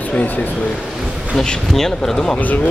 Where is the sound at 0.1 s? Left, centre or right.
Left.